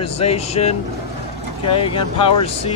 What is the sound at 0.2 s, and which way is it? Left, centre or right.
Speech, centre.